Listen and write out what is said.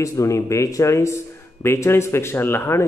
दुनी 42, 42पेक्षा लहान.